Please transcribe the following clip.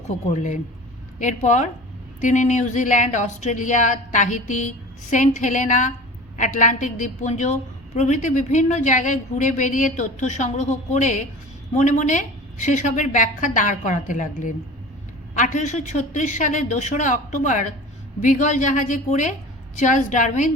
করলেন। এরপর তিনি New Zealand, Australia, Tahiti, Saint Helena, Atlantic দ্বীপপুঞ্জ প্রভৃতি বিভিন্ন জায়গায় ঘুরে বেরিয়ে তথ্য সংগ্রহ করে মনে মনে সেসবের ব্যাখ্যা দাঁড় করাতে লাগলেন। 1836 সালের 2রা অক্টোবর বিগল জাহাজে করে চার্লস ডারউইন।